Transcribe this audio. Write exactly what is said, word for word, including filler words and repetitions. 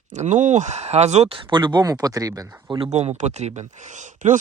Ну, азот по-любому потрібен. По-любому потрібен. Плюс.